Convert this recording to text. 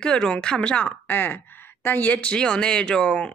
各种看不上，哎，但也只有那种。